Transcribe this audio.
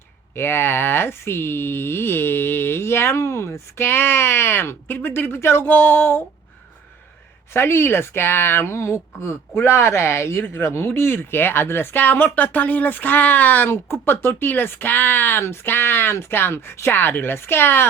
SCAM, scam. திருப்பி திருப்பி சொல்லுங்க. சளியில் ஸ்கேம், மூக்கு குள்ளார இருக்கிற முடி இருக்கே அதில் ஸ்கேம், மொட்டை தலையில் ஸ்கேம், குப்பை தொட்டியில் scam, scam, scam, ஷேரில் scam.